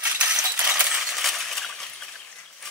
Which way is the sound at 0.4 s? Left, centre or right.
Right.